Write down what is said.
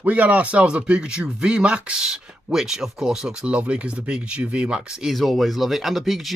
We got ourselves a Pikachu VMAX, which of course looks lovely because the Pikachu VMAX is always lovely, and the Pikachu